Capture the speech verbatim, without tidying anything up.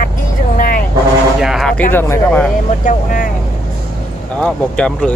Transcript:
Hạt ký rừng này. Dạ, hạt ký rừng này các bạn. Một chậu này. Đó, một trăm rưỡi.